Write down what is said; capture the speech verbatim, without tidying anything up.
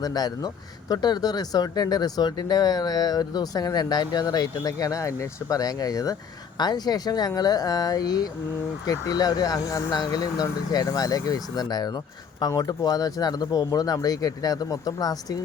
ഉണ്ടായിരുന്നു. തൊട്ടടുത്ത് റിസോർട്ടുണ്ട്. റിസോർട്ടിന്റെ ഒരു ദിവസം അങ്ങനെ രണ്ടായിരം രൂപ റേറ്റ് എന്നൊക്കെയാണ് അന്വേഷിച്ച് പറയാൻ കഴിഞ്ഞത്. അതിനുശേഷം ഞങ്ങൾ ഈ കെട്ടിലെ ഒരു അന്ന് അകലെ നിന്നുകൊണ്ട് ചേട്ടൻ വലയൊക്കെ വീശുന്നുണ്ടായിരുന്നു. അപ്പം അങ്ങോട്ട് പോകാമെന്ന് വെച്ച് നടന്ന് പോകുമ്പോഴും നമ്മുടെ ഈ കെട്ടിനകത്ത് മൊത്തം പ്ലാസ്റ്റിക്കും.